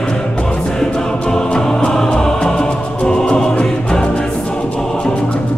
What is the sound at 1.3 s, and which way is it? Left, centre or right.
Music, centre.